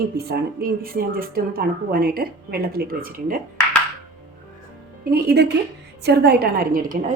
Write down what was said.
Green പീസാണ്. Green peas ഞാൻ just ഒന്ന് തണുപ്പ് പോകാനായിട്ട് വെള്ളത്തിലിട്ട് വെച്ചിട്ടുണ്ട്. ഇനി ഇതൊക്കെ ചെറുതായിട്ടാണ് അരിഞ്ഞെടുക്കേണ്ടത്.